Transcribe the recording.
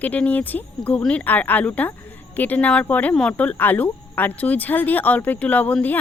কেটে নিয়েছি। ঘুগনির আর আলুটা কেটে নেওয়ার পরে মটর আলু আর চুই ঝাল দিয়ে অল্প একটু লবণ দিয়ে।